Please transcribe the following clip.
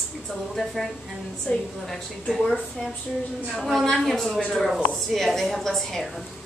It's a little different, and some people have actually dwarf hamsters and stuff. Well, not hamsters, but gerbils. Yeah, they have less hair.